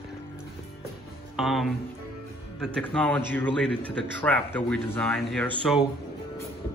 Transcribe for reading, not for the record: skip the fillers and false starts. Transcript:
The technology related to the trap that we designed here. So.